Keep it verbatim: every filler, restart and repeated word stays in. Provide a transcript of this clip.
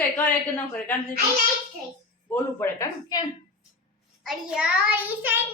કઈ કરે કે ન કરે, કારણ કે બોલવું પડે, કારણ કે અરે.